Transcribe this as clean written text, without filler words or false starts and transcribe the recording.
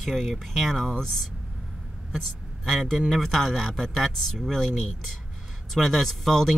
Your panels. I never thought of that, but that's really neat. It's one of those folding